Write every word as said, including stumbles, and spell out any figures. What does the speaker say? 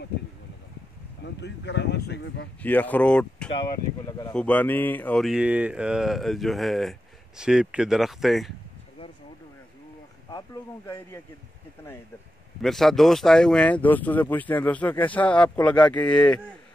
ये अखरोट, खुबानी और ये जो है सेब के दरख्त हैं। आप लोगों का एरिया कितना है इधर? मेरे साथ दोस्त आए हुए हैं, दोस्तों से पूछते हैं, दोस्तों कैसा आपको लगा कि ये?